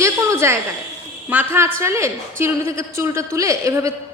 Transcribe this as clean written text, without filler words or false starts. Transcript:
যে কোনো জায়গায় মাথা আঁচড়ালেন, চিরুনি থেকে চুলটা তুলে এভাবে।